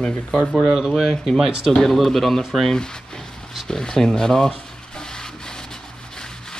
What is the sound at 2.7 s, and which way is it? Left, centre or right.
Speech, centre.